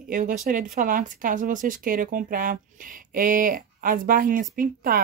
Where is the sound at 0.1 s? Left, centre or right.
Right.